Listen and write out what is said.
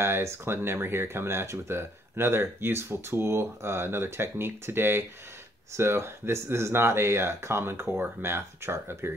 Guys, Clinton Emery here coming at you with another useful tool, another technique today. So this is not a Common Core math chart up here.